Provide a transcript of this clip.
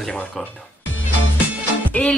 Siamo d'accordo. E